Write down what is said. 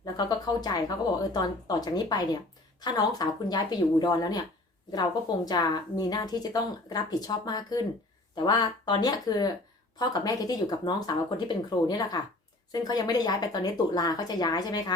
แล้วเขาก็เข้าใจเขาก็บอกเออตอนต่อจากนี้ไปเนี่ย ถ้าน้องสาวคุณย้ายไปอยู่อุดรแล้วเนี่ย เราก็คงจะมีหน้าที่จะต้องรับผิดชอบมากขึ้น แต่ว่าตอนเนี้ยคือพ่อกับแม่เคที่อยู่กับน้องสาวคนที่เป็นครูเนี่ยแหละค่ะ ซึ่งเขายังไม่ได้ย้ายไปตอนนี้ตุลาเขาจะย้ายใช่ไหมคะ